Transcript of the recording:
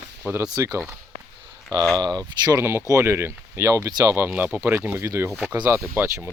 Квадроцикл в чорному кольорі. Я обіцяв вам на попередньому відео його показати. Бачимо.